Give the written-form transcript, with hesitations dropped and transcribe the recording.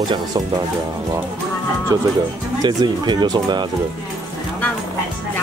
我想送大家，好不好？就这个，这支影片就送大家这个。那。